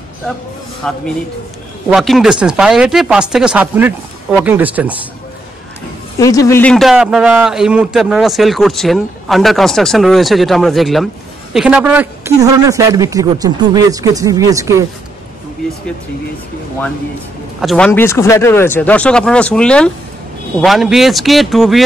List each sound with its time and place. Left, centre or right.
0.8 s a man's voice: centre
6.1 s a man's voice: centre
17.6 s a man's voice: centre